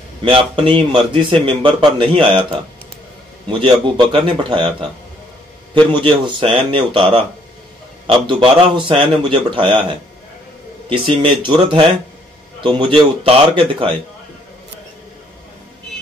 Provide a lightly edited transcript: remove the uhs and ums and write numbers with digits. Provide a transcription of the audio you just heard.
मैं अपनी मर्जी से मिंबर पर नहीं आया था, मुझे अबू बकर ने बैठाया था, फिर मुझे हुसैन ने उतारा, अब दोबारा हुसैन ने मुझे बैठाया है। किसी में जुर्रत है तो मुझे उतार के दिखाए।